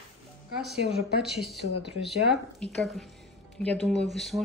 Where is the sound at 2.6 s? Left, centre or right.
Centre.